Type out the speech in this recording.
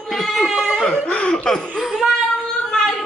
My